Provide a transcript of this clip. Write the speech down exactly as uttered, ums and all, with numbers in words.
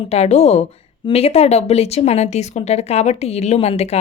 ఉంటాడు, మిగతా డబ్బులు ఇచ్చి మనం తీసుకుంటాడు. కాబట్టి ఇల్లు మంది.